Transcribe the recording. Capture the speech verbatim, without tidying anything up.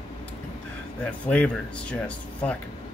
That flavor is just fucking.